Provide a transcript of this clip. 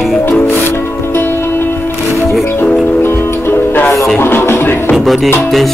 Yeah. Say, nobody test.